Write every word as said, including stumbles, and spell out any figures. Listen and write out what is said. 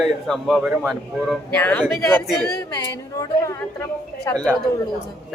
ഇത് സംഭവം അവര് മനഃപൂർവ്വം ഞാൻ വിചാരിച്ചത് മേനുനോട് മാത്രം ശത്രുത ഉള്ളൂന്ന്.